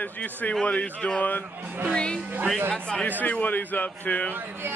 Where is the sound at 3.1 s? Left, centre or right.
Left.